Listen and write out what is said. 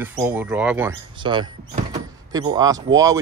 The four-wheel drive one. So people ask, why would